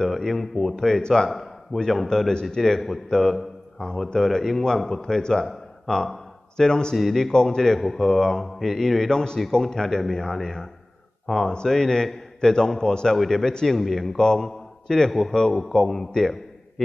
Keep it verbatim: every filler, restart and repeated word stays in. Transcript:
道永不退转，无上道就是这个佛道，啊，佛道就永远不退转，啊，这拢是你讲这个佛号哦，因为拢是讲听著名尔，啊，所以呢，地藏菩萨为著欲证明讲，这个佛号有功德。